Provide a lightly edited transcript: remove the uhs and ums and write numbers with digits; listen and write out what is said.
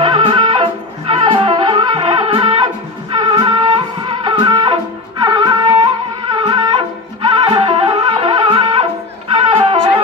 (no speech)